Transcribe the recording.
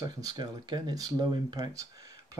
Second scale again, it's low impact.